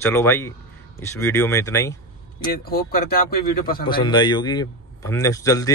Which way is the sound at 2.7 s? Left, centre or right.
Left.